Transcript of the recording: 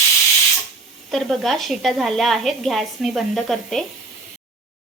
तर बघा, शिटा झाल्या आहेत. गॅस मी बंद करते.